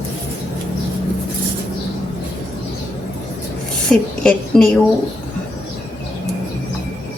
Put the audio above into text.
11 นิ้ว